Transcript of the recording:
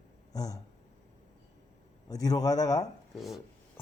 어디로 가다가 그